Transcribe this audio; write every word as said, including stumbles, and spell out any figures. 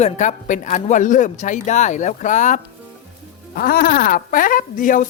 อนๆครับ เป็นอันว่าเริ่มใช้ได้แล้วครับ อ่าแป๊บเดียว